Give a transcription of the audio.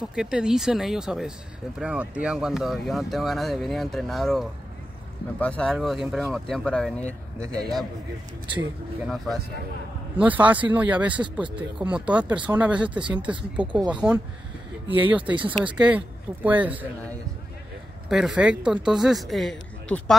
¿Qué te dicen ellos a veces? Siempre me motivan cuando yo no tengo ganas de venir a entrenar o me pasa algo, siempre me motivan para venir desde allá, pues, que no es fácil. No es fácil, ¿no? Y a veces, pues, como toda persona, a veces te sientes un poco bajón y ellos te dicen, ¿sabes qué? Tú puedes. Perfecto, entonces, tus padres.